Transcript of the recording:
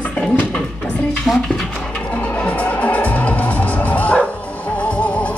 Pa srečno!